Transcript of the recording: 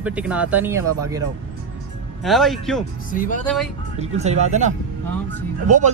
पे टिकना आता नहीं है, भागे रहो। है भाई क्यों? सही बात है भाई, बिल्कुल सही बात है ना। हाँ सही। वो।